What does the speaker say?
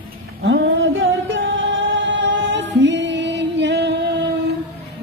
Agar kasih-Nya.